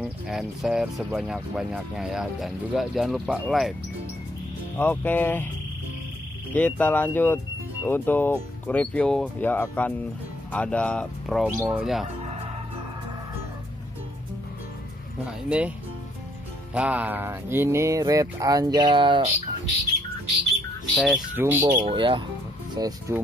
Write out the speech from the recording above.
and share sebanyak-banyaknya ya. Dan juga jangan lupa like. Oke, kita lanjut untuk review yang akan ada promonya. Nah, ini Red Anja size jumbo ya, size jumbo.